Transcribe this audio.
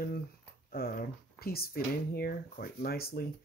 Piece fit in here quite nicely.